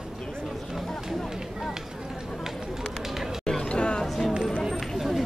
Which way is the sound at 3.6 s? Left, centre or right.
Left.